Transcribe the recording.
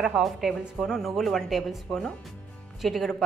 Half table spoon, నువ్వులు 1 table spoon, చిటికెడు.